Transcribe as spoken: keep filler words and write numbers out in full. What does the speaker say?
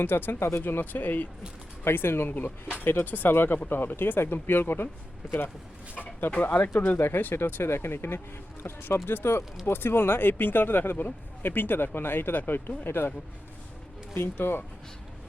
চাচ্ছেন তাদের জন্য হচ্ছে এই পাকিস্তানি লোনগুলো। এটা হচ্ছে সালোয়ার কাপড়টা হবে, ঠিক আছে, একদম পিওর কটন। ওকে রাখো। তারপর আরেকটা ড্রেস দেখাই, সেটা হচ্ছে দেখেন এখানে সব ড্রেস তো পসিবল না। এই পিঙ্ক কালারটা দেখাতে পারো, এই পিঙ্কটা দেখো না, এইটা দেখো একটু, এটা দেখো, পিঙ্ক তো।